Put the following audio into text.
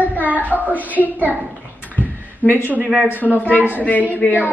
Daar zitten. Mitchell die werkt vanaf deze week weer.